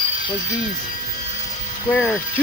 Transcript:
was these square